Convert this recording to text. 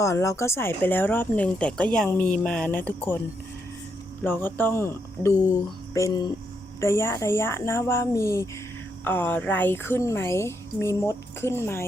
ก่อนเราก็ใส่ไปแล้วรอบนึงแต่ก็ยังมีมานะทุกคน เราก็ต้องดูเป็นระยะระยะนะว่ามี ไรขึ้นไหม มีมดขึ้นไหม